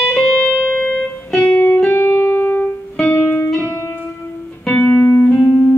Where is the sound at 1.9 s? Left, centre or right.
Left.